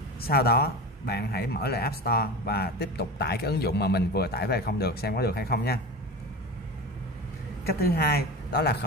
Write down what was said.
Sau đó bạn hãy mở lại App Store và tiếp tục tải cái ứng dụng mà mình vừa tải về không được xem có được hay không nha. Cách thứ hai đó là.